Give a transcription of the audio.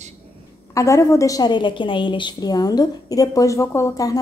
Agora eu vou deixar ele aqui na ilha esfriando e depois vou colocar na